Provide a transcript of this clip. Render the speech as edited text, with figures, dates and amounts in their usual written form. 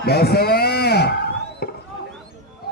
Basava.